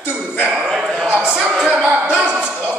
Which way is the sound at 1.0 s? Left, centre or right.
Centre.